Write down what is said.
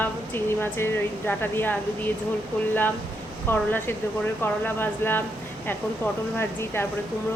চিংড়ি মাছের ওই ডাঁটা দিয়ে আলু দিয়ে ঝোল করলাম, করলা সেদ্ধ করে করলা ভাজলাম, এখন পটল ভাজছি, তারপরে কুমড়ো।